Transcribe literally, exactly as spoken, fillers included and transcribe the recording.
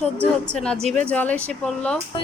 সহ্য হচ্ছে না, জিভে জল এসে পড়লো।